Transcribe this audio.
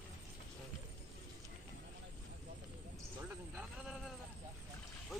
জলটা দিন, দাঁড়া দাঁড়া দাঁড়া দাঁড়া।